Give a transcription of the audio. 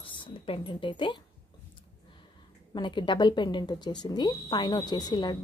వస్తుంది పెండెంట్ అయితే మనకి డబల్ పెండెంట్ వచ్చేసింది. పైన వచ్చేసి ఇలా.